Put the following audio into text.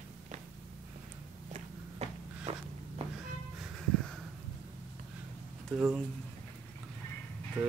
Tung.